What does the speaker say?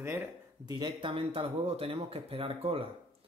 Directamente al juego tenemos que esperar cola.